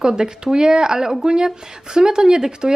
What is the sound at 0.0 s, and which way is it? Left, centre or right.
Speech, right.